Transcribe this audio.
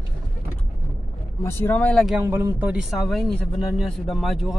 Masih ramai lagi yang belum tahu di Sabah ini sebenarnya sudah maju.